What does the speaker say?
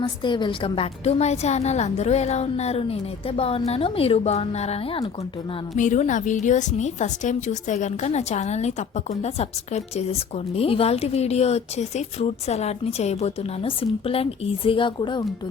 నమస్తే, welcome back to my channel. అందరూ ఎలా ఉన్నారు? నేనైతే బాగున్నాను, మీరు బాగున్నారని అనుకుంటున్నాను. మీరు నా వీడియోస్ని ఫస్ట్ టైం చూస్తే కనుక నా ఛానల్ని తప్పకుండా సబ్స్క్రైబ్ చేసేసుకోండి. ఇవాల్టి వీడియో వచ్చేసి ఫ్రూట్ సలాడ్ని చేయబోతున్నాను. సింపుల్ అండ్ ఈజీగా కూడా ఉంటుంది.